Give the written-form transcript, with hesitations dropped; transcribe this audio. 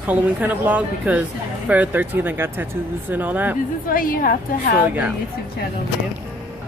Halloween kind of vlog because for the 13th I got tattoos and all that. This is why you have to have a YouTube channel, babe.